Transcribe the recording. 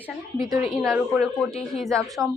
ভিতরে ইনার, উপরে কোটি, হিজাব।